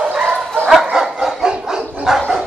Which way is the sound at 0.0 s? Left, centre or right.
Right.